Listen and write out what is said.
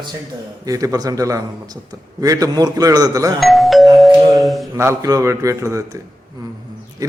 Percent. 80% ಎಲ್ಲ ಅನ್ಸುತ್ತೆ. Wait 3 kilo ಇಳ್ದೈತಲ್ಲ? 4 kilo. 4 kilo wait ಇಳ್ದೈತಿ. ಹ್ಞೂ ಹ್ಞೂ.